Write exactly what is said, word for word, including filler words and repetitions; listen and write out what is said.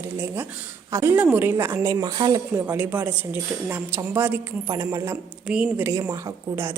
இல்லைங்க. நல்ல முறையில் அன்னை மகாலட்சுமி வழிபாடு செஞ்சுட்டு நாம் சம்பாதிக்கும் பணமெல்லாம் வீண் விரயமாக கூடாது.